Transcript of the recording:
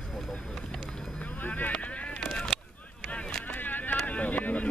Mondom, hogy.